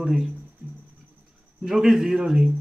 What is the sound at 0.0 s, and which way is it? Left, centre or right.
Speech, centre.